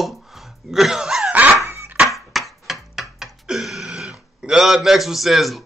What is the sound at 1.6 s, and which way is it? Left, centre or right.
Dog, right.